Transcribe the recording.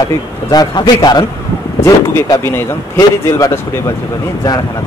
जाँड खाएकै कारण जेल पुगेका विनयजङ फेरि जेलबाट छुटेपछि पनि जाँड खान।